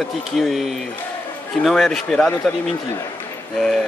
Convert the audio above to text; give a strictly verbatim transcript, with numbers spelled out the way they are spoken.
Que, que não era esperado, eu estaria mentindo. É,